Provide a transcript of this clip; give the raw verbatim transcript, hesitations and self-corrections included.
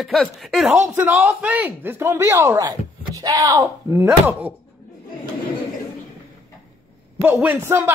Because it hopes in all things. It's gonna be all right. Child, no. But when somebody